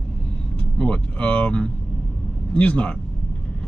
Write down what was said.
Вот. Не знаю.